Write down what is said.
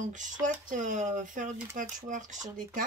Donc, soit faire du patchwork sur des cartes.